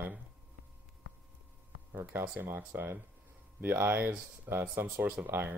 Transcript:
Or calcium oxide. The I is some source of iron.